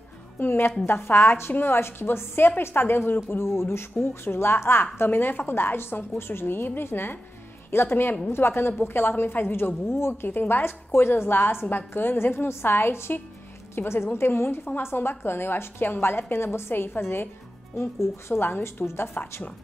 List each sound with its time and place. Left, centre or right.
0.4 s a woman's voice: left
17.7 s speech: left
18.3 s a woman's voice: left